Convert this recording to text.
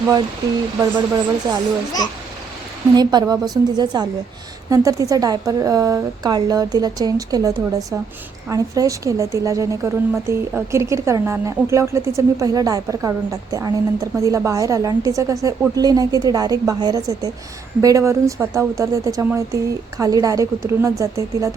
ती बडबड बडबड चालू असते. आणि हे परवापासून तिचं चालू आहे. नंतर तिचं डायपर काढलं, तिला चेंज केलं थोडंसं आणि फ्रेश केलं तिला, जेणेकरून मग ती किरकिर करणार नाही. उठल्या उठल्या तिचं मी पहिलं डायपर काढून टाकते आणि नंतर मग तिला बाहेर आलं. आणि तिचं कसं आहे, उठली नाही की ती डायरेक्ट बाहेरच येते, बेडवरून स्वतः उतरते, त्याच्यामुळे ती खाली डायरेक्ट उतरूनच जाते. तिला.